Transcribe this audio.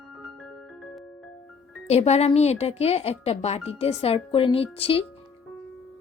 এবার আমি এটাকে একটা বাটিতে সার্ভ করে নিচ্ছি।